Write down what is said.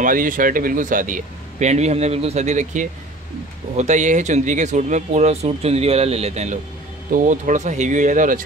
हमारी जो शर्ट है बिल्कुल सादी है, पैंट भी हमने बिल्कुल सादी रखी है। होता यह है चुंदरी के सूट में पूरा सूट चुंदरी वाला ले लेते हैं लोग, तो वो थोड़ा सा हेवी हो जाता है और अच्छा।